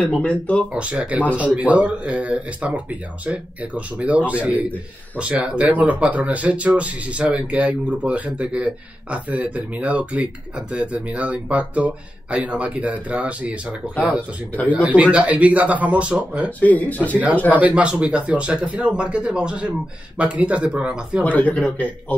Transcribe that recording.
El momento O sea que el consumidor, estamos pillados, ¿eh? El consumidor, sí, o sea, tenemos los patrones hechos y si saben que hay un grupo de gente que hace determinado clic ante determinado impacto, hay una máquina detrás y esa recogida de datos impedirá. El Big Data famoso, ¿eh? Sí, al final va a haber más ubicación. O sea que al final un marketer vamos a ser maquinitas de programación. Bueno, yo creo que